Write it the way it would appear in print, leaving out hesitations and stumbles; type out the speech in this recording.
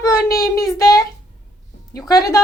Örneğimizde yukarıda.